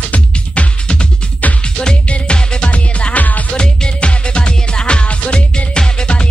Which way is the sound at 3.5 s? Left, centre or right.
Left.